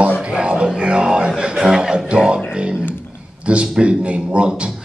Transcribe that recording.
Log cabin, you know, and a dog named this big named Runt.